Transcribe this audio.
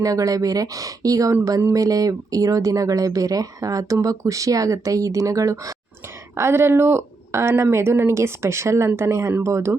ದಿನಗಳೇ ಬೇರೆ, ಈಗ ಅವ್ನು ಬಂದ ಮೇಲೆ ಇರೋ ದಿನಗಳೇ ಬೇರೆ. ತುಂಬ ಖುಷಿ ಆಗುತ್ತೆ ಈ ದಿನಗಳು. ಅದರಲ್ಲೂ ನಮ್ಮ ಯದು ನನಗೆ ಸ್ಪೆಷಲ್ ಅಂತಲೇ ಅನ್ಬೋದು.